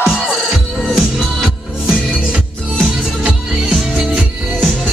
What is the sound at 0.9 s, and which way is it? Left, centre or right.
Music, centre.